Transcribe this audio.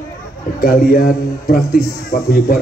Kalian praktis paguyuban.